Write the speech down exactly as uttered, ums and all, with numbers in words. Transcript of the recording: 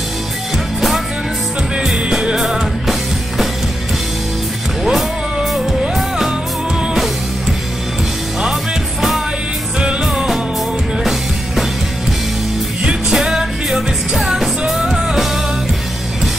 The curtains to be. Whoa, whoa, I've been flying too long. You can't heal this cancer.